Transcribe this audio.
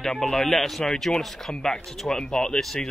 Down below, let us know, do you want us to come back to Twerton Park this season?